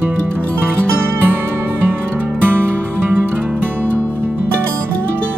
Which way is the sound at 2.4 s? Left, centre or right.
Right.